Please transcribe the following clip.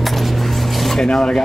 Okay, now that I got